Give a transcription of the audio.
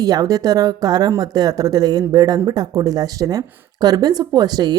ಯಾವುದೇ ಥರ ಖಾರ ಮತ್ತು ಆ ಥರದ್ದೆಲ್ಲ ಏನು ಬೇಡ ಅಂದ್ಬಿಟ್ಟು ಹಾಕ್ಕೊಂಡಿಲ್ಲ ಅಷ್ಟೇ. ಕರ್ಬೇವಿನ ಸೊಪ್ಪು ಅಷ್ಟೇ.